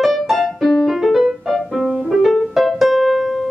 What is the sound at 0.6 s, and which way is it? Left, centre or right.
Keyboard, centre.